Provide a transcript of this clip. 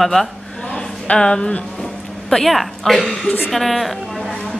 However, but yeah, I'm just gonna